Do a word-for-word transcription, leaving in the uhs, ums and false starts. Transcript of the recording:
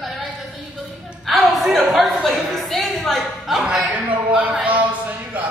Right? That's what you believe him? I don't see the person, but he be saying it like, Okay. You not getting no waterfalls, son. You got.